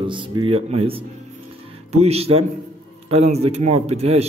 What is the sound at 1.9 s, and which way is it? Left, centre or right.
A man's voice, right.